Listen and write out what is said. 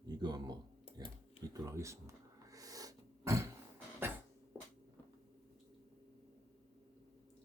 이거 뭐 예, 있도록 하겠습니다.